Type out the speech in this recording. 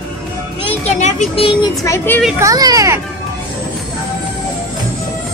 Pink and everything. It's my favorite color.